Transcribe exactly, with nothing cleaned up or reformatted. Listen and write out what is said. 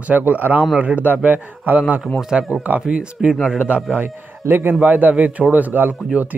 Motorcycle आराम नाल रिड़दा पिया, हालांकि मोटरसाइकिल काफ़ी स्पीड नाल रिड़दा पिया है। लेकिन बाय the वे छोड़ो इस गल को जो थी।